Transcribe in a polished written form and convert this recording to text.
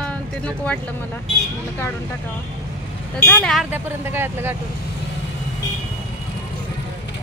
ते नको वाटलं मला, मला काढून टाकावं. तर झालं अर्ध्यापर्यंत गळ्यातलं गाठून.